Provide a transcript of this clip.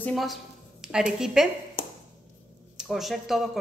Pusimos arequipe, kosher, todo.